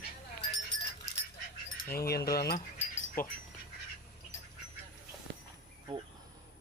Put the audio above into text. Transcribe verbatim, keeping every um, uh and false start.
நீங்கன்றானா போ. போ.